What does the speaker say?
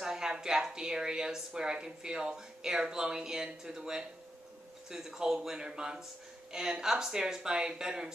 I have drafty areas where I can feel air blowing in through the cold winter months. And upstairs, my bedroom.